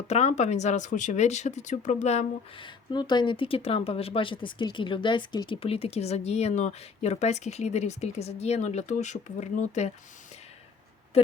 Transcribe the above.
Трампа, він зараз хоче вирішити цю проблему. Ну, та й не тільки Трампа, ви ж бачите, скільки людей, скільки політиків задіяно, європейських лідерів, скільки задіяно для того, щоб повернути.